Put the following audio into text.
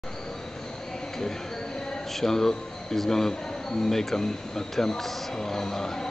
Okay, Shandor is gonna make an attempt on a